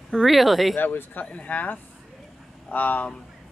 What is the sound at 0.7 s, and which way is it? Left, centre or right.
Speech, left.